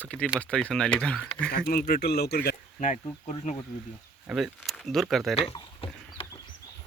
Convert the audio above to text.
किती मस्त दिसून आली तर. टाक मग पेट्रोल लवकर. नाही, तू करूच नको व्हिडिओ. अबे, दूर करताय रे.